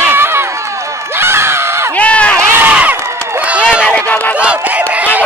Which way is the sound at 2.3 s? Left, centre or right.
Right.